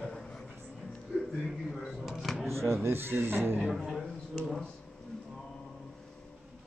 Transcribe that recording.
So this is.